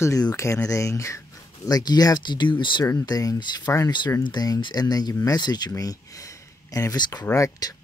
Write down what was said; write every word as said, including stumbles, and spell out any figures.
Clue kind of thing. Like, you have to do certain things, find certain things, and then you message me. And if it's correct,